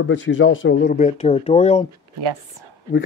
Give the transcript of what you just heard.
But she's also a little bit territorial. Yes. We